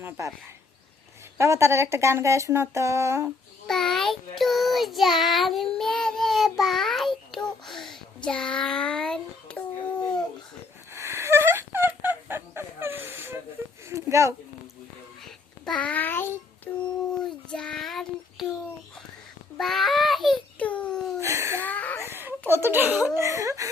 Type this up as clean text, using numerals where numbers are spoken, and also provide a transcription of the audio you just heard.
আমার বাবা, বাবা, তার একটা গান গায়ে শোনাও তো। বাই টু জান মেরে, বাই টু জান টু। গাও। বাই টু জান two, by two জান। অতটা।